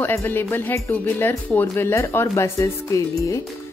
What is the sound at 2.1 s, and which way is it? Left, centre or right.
Speech, left.